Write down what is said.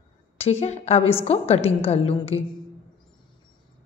ठीक है, अब इसको कटिंग कर लूँगी।